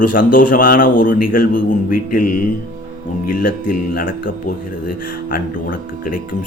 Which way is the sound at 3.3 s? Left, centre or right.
Left.